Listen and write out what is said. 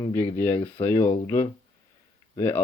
Bir diğer sayı oldu. Ve